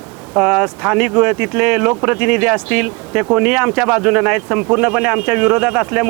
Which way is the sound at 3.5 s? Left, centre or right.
Centre.